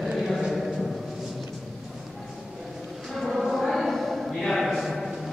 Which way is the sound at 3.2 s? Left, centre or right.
Centre.